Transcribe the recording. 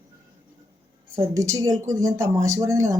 ശ്രദ്ധിച്ച് കേൾക്കൂ, ഇത് ഞാൻ തമാശ പറയുന്നില്ല.